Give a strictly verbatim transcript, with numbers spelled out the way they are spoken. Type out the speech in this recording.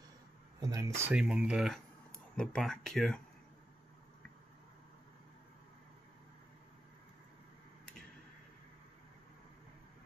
And then the same on the on the back here.